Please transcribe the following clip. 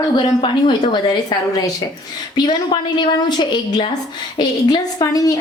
ગરમ પાણી હોય તો વધારે સારું રહેશે. પીવાનું પાણી લેવાનું છે એક ગ્લાસ. એ એક ગ્લાસ પાણીની